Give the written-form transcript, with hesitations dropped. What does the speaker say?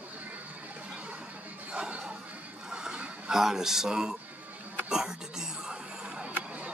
That is so hard to do.